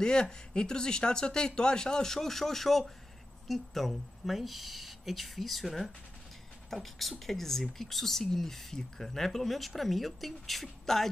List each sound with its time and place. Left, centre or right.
0.0 s speech: centre